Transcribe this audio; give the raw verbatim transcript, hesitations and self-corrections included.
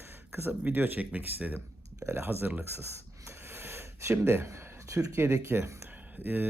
Kısa bir video çekmek istedim. Böyle hazırlıksız. Şimdi Türkiye'deki e,